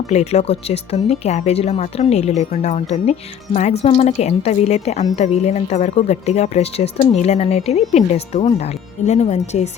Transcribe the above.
ప్లేట్లోకి వచ్చేస్తుంది. క్యాబేజీలో మాత్రం నీళ్లు లేకుండా ఉంటుంది. మ్యాక్సిమం మనకి ఎంత వీలైతే అంత వీలైనంత వరకు గట్టిగా ప్రెస్ చేస్తూ నీళ్ళని అనేటివి పిండేస్తూ ఉండాలి. నీళ్ళను వంచేసి.